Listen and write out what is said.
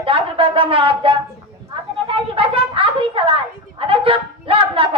50 रुपए का मुआवजा। हाँ तो नेताजी बस एक आखिरी सवाल। अबे चुप, लो अपना।